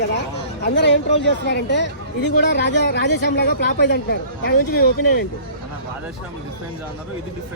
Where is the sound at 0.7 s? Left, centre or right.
Left.